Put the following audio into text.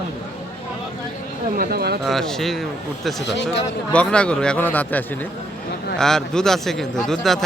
শিং উঠতেছে দর্শক, বকনা গরু এখনো দাঁতে আসেনি, আর দুধ আছে কিন্তু দুধ না।